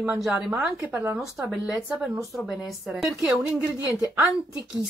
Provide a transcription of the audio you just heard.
Mangiare, ma anche per la nostra bellezza, per il nostro benessere, perché è un ingrediente antichissimo.